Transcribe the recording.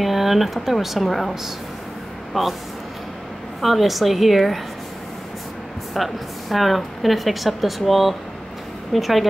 And I thought there was somewhere else. Well, obviously here, but I don't know. I'm gonna fix up this wall. I'm gonna try to get